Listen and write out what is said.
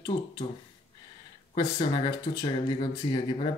Tutto. Questa è una cartuccia che vi consiglio di preparare.